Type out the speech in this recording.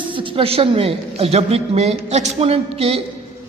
Expression में, algebraic में exponent के।